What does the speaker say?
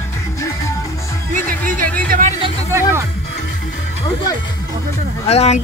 DJ DJ DJ বাড়ি চলতেছে এখন। আরে।